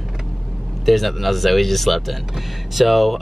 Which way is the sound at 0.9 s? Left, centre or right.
Centre.